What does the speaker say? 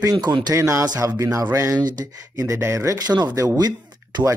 Shipping containers have been arranged in the direction of the width to